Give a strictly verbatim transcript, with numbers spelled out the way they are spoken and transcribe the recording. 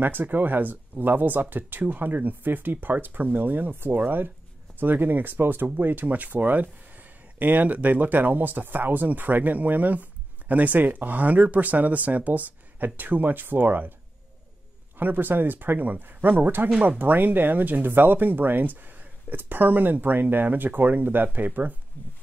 Mexico has levels up to two hundred fifty parts per million of fluoride. So they're getting exposed to way too much fluoride. And they looked at almost a thousand pregnant women, and they say a hundred percent of the samples had too much fluoride. a hundred percent of these pregnant women. Remember, we're talking about brain damage and developing brains. It's permanent brain damage, according to that paper.